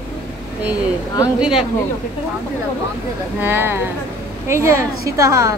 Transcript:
এই যে আংটি দেখো, হ্যাঁ এই যে সীতাহার।